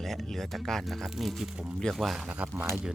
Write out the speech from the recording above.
และเหลือแต่ก้านนะครับ นี่ที่ผมเรียกว่านะครับไม้ยืน